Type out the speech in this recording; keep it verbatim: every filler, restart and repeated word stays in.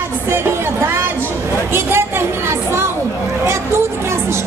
Seriedade e determinação é tudo que essa escola.